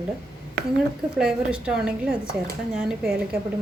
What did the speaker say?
നിങ്ങൾക്ക് ഫ്ലേവർ ഇഷ്ടമാണെങ്കിൽ അത് ചേർക്കാം. ഞാനിപ്പോൾ ഏലക്കാപ്പൊടി.